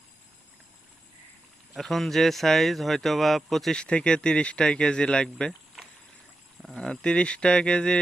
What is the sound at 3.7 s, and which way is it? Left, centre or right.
Speech, centre.